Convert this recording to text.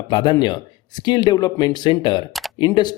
प्राधान्य, skill development centre, industry.